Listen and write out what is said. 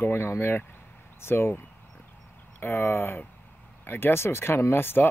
Going on there. So I guess it was kind of messed up.